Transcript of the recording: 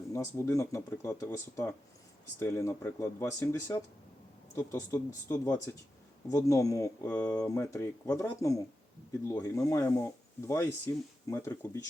У нас будинок, наприклад, висота стелі, наприклад, 2,70, тобто 100 120 в одному метрі квадратному підлоги ми маємо 2,7 метри кубічних.